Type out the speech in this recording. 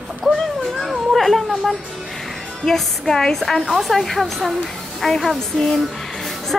Kunin mo na. Mura lang naman. Yes, guys. And also, I have seen.